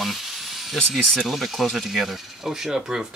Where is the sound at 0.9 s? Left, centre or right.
Centre.